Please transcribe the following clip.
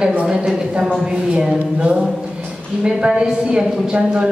El momento en que estamos viviendo, y me parecía, escuchando.